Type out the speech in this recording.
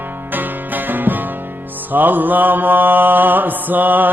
Sallama.